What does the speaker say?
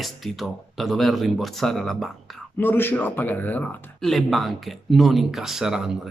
Prestito da dover rimborsare alla banca, non riuscirò a pagare le rate. Le banche non incasseranno le